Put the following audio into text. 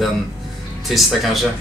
Den tysta kanske.